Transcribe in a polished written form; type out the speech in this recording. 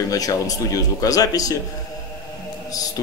Началом студию звукозаписи.